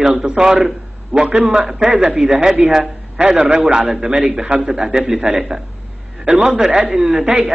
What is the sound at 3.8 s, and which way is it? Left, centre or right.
A man's voice, centre.